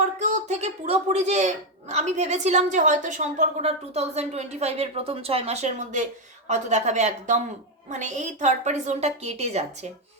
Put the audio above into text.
থেকে পুরোপুরি যে আমি ভেবেছিলাম যে হয়তো সম্পর্কটা 2025-এর প্রথম 6 মাসের মধ্যে হয়তো দেখাবে একদম, মানে এই থার্ড পার্টি জোনটা কেটে যাচ্ছে।